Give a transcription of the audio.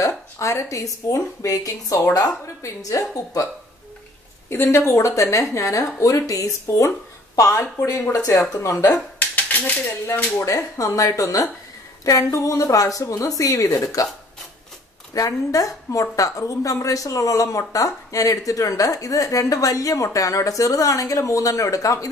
അര teaspoon baking soda, ഒരു pinch ഉപ്പ്. ഇതിന്റെ കൂടെ തന്നെ ഞാൻ 1 ടീസ്പൂൺ പാൽപ്പൊടിയും കൂടെ ചേർക്കുന്നുണ്ട്. എന്നിട്ട് ഇതെല്ലാം കൂടെ നന്നായിട്ടൊന്ന് 2-3 പ്രാവശ്യം ഒന്ന് സീവ് ചെയ്തെടുക്കുക. 2 മുട്ട, റൂം ടെമ്പറേച്ചറിലുള്ള മുട്ട ഞാൻ എടുത്തിട്ടുണ്ട്. ഇത് 2 വലിയ മുട്ടയാണ് കേട്ടോ. ചെറുതാണെങ്കിൽ 3 എണ്ണം എടുക്കാം. ഇത്.